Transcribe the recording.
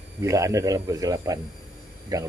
Bila anda dalam kegelapan, jangan.